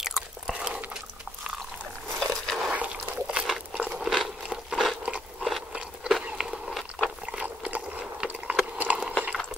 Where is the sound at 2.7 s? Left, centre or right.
Right.